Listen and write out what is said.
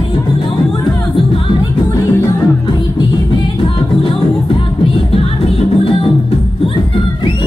రైతులం, రోజువారీ కూలీలం, IT మేధావులం, factory కార్మికులం.